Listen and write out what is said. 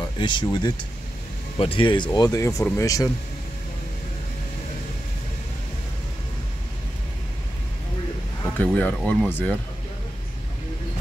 Issue with it, but here is all the information. Okay, we are almost there.